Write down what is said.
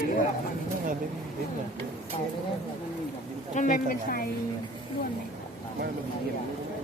มันเป็นไฟ ร่วนไหม